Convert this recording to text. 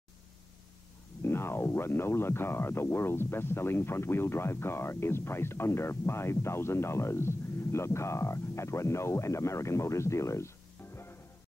Now, Renault Le Car, the world's best-selling front-wheel drive car, is priced under $5,000. Le Car at Renault and American Motors dealers.